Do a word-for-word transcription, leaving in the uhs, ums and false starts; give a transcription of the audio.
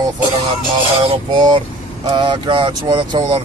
ثورة l'aéroport. كتولا.